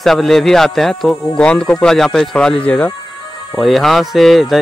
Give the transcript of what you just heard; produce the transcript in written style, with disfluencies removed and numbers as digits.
आप ले भी आते हैं तो वो गोंद को पूरा यहाँ पे छोड़ा लीजिएगा और यहाँ से।